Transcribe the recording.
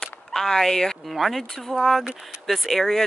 I wanted to vlog this area.